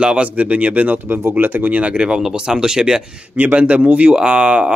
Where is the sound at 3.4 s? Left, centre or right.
Right.